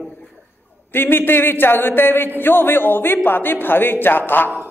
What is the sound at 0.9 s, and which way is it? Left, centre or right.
A man's voice, left.